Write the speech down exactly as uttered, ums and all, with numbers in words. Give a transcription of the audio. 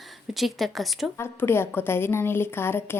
ರುಚಿಗೆ ತಕ್ಕಷ್ಟು ಖಾರದ ಪುಡಿ ಹಾಕ್ಕೋತಾ ಇದ್ದೀನಿ ನಾನಿಲ್ಲಿ ಖಾರಕ್ಕೆ.